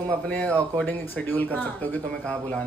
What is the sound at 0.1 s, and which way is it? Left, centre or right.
A man's voice, centre.